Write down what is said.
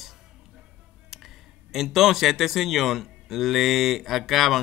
Entonces a este señor le acaban.